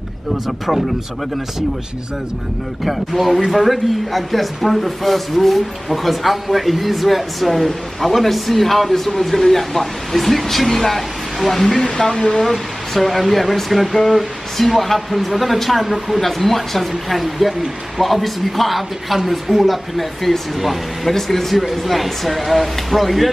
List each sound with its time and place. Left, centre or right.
2.8 s speech: centre
12.4 s speech: centre